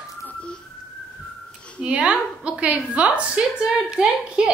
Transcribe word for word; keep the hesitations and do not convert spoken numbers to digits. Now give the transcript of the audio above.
Ja, oké, wat zit er, denk je,